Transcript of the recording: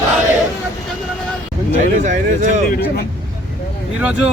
ఈరోజు.